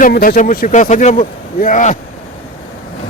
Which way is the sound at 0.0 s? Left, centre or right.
Left.